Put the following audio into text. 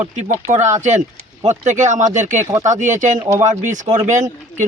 কর্তৃপক্ষরা আছেন, প্রত্যেকে আমাদেরকে কথা দিয়েছেন ওভারব্রিজ করবেন।